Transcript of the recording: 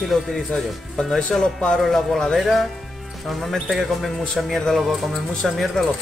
Y lo utilizo yo. Cuando echo los pájaros en la voladera, normalmente que comen mucha mierda, los comen mucha mierda los